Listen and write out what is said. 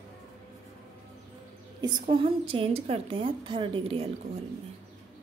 इसको हम चेंज करते हैं third degree alcohol में।